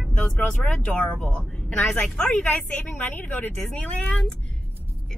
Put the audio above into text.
Those girls were adorable. And I was like, oh, are you guys saving money to go to Disneyland?